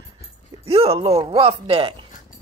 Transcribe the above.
You a little roughneck.